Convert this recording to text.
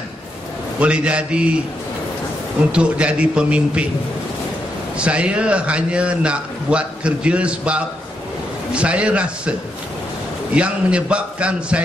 Boleh jadi untuk jadi pemimpin. Saya hanya nak buat kerja sebab saya rasa yang menyebabkan saya.